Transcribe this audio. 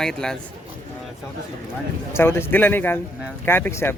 मागितला आज? 1400 दिला नाही का आज? काय अपेक्षा?